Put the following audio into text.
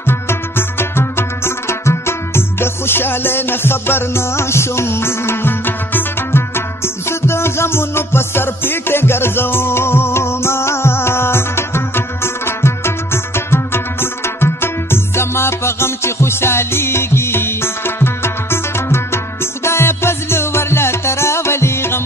د خوشحالۍ نه خبر نه شوم، زه د غمونو په سر پیټه ګرځوم. زما په غم چې خوشحاليږي، خدای په زړه ورله تراولي. غم.